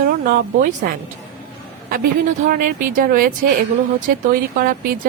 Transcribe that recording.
90 Saint. আর বিভিন্ন ধরনের pizza রয়েছে, এগুলো হচ্ছে তৈরি করা পিৎজা।